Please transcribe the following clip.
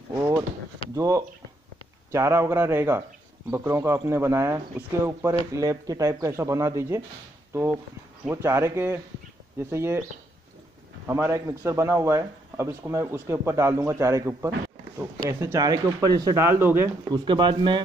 और जो चारा वगैरह रहेगा बकरों का आपने बनाया उसके ऊपर एक लेप के टाइप का ऐसा बना दीजिए, तो वो चारे के जैसे ये हमारा एक मिक्सर बना हुआ है, अब इसको मैं उसके ऊपर डाल दूंगा चारे के ऊपर। तो ऐसे चारे के ऊपर इसे डाल दोगे तो उसके बाद में।